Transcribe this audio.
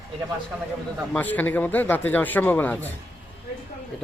এটা মাসখানেকের মধ্যে দাম। মাসখানেকের মধ্যে দাঁতে যাওয়ার সম্ভাবনা আছে। এটা।